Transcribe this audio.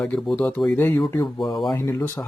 ಆಗಿರ್ಬೋದು ಅಥವಾ ಇದೇ ಯೂಟ್ಯೂಬ್ ವಾಹಿನಿಯಲ್ಲೂ ಸಹ.